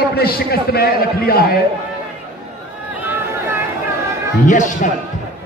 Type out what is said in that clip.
अपने शिकस्त में रख लिया है। यशवंत।